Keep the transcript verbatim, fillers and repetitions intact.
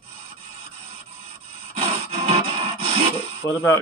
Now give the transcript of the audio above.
What, what about